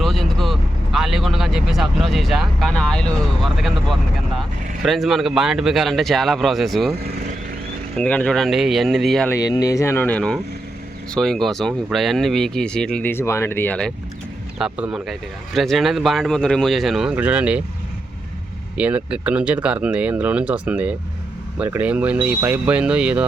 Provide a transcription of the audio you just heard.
రోజు ఎందుకు ఖాళీగా ఉండగా అని చెప్పేసి అబ్జర్వ్ చేశా, కానీ ఆయిల్ వరద కింద పోతుంది కింద. ఫ్రెండ్స్, మనకి బానెట్ పీకాలంటే చాలా ప్రాసెస్. ఎందుకంటే చూడండి ఎన్ని తీయాలి, ఎన్ని వేసానో నేను సోయింగ్ కోసం. ఇప్పుడు అవన్నీ వీకి సీట్లు తీసి బానెట్ తీయాలి, తప్పదు మనకైతే. ఫ్రెండ్స్, నేనైతే బానెట్ మొత్తం రిమూవ్ చేశాను. ఇక్కడ చూడండి, ఇక్కడ నుంచి అయితే కారుతుంది, ఇందులో నుంచి వస్తుంది. మరి ఇక్కడ ఏం పోయిందో, ఈ పైప్ పోయిందో ఏదో.